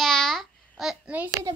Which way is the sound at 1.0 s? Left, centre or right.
Right.